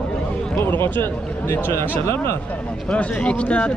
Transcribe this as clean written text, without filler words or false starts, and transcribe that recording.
Bu urg'ochi necha yasharlar bular? Bular ikkita.